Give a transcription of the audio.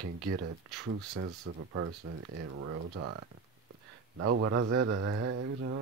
Can get a true sense of a person in real time. Know what I said?